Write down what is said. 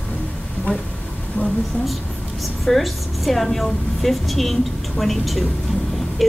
What was that? 1 Samuel 15:22.